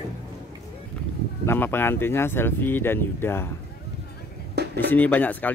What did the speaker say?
Nama pengantinnya Selvi dan Yuda. Di sini banyak sekali.